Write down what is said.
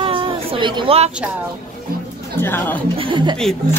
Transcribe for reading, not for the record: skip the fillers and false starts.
So we can walk. Ciao. Ciao. Pizza.